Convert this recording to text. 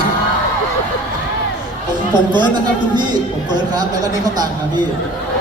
ผมเฟิร์สนะครับคุณพี่ ผมเฟิร์สครับ แล้วก็นี่ข้าวตังครับพี่